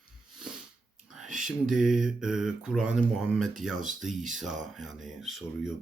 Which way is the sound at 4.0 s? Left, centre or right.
Centre.